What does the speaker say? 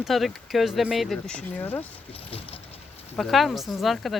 Mantarı közlemeyi de düşünüyoruz. Bakar mısınız arkadaşlar?